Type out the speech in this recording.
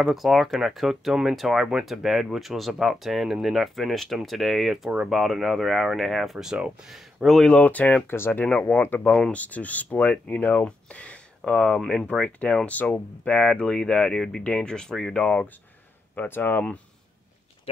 O'clock, and I cooked them until I went to bed, which was about 10, and then I finished them today for about another hour and a half or so. Really low temp because I did not want the bones to split, you know, and break down so badly that it would be dangerous for your dogs. But